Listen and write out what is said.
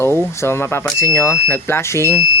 So mapapansin nyo, nag-flashing.